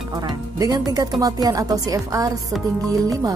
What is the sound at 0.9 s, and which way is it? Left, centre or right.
Speech, right.